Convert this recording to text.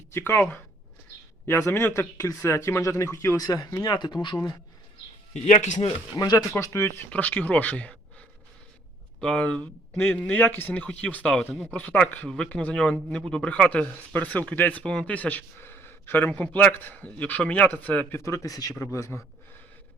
Підтікав. Я замінив те кільце, а ті манжети не хотілося міняти, тому що вони якісні манжети коштують трошки грошей. А неякісні не хотів ставити. Ну, просто так викину за нього, не буду брехати, з пересилкою 9,5 тисяч. Ще ремкомплект. Якщо міняти, це 1500 приблизно.